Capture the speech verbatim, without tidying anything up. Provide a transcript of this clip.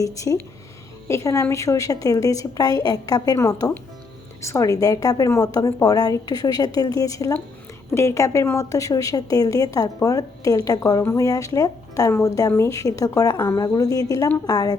দিচ্ছি। এখানে আমি সরিষার তেল দিয়েছি প্রায় এক কাপের মতো, সরি দেড় কাপের মতো। আমি পরে আর একটু সরিষার তেল দিয়েছিলাম। দেড় কাপের মতো সরিষার তেল দিয়ে তারপর তেলটা গরম হয়ে আসলে তার মধ্যে আমি সিদ্ধ করা আমড়াগুলো দিয়ে দিলাম। আর।